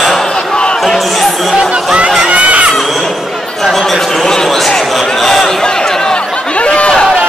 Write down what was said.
홈주짓수 박현민 선수 8번 매트로 이동하시기 바랍니다.